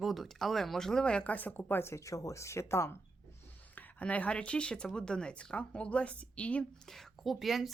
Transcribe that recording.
Будуть, але можлива якась окупація чогось ще там. А найгарячіше це буде Донецька область і Куп'янськ.